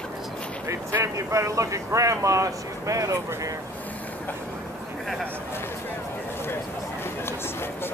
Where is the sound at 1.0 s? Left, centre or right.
Right.